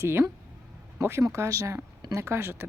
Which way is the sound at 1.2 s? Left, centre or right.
Right.